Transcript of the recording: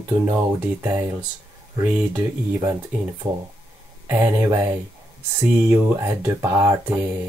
To know details, read the event info. Anyway, see you at the party.